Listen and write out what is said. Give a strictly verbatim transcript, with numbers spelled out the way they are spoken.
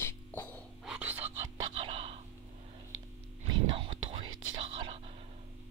結構うるさかったから、みんな音フェチだから。